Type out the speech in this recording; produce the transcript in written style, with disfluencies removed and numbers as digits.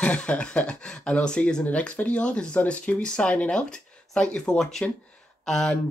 And I'll see you in the next video. This is Honest Hughie signing out. Thank you for watching. And